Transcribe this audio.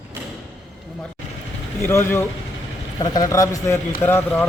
ఈరోజు ఇక్కడ collector office దగ్గరికి వికారాబాద్ రావడం.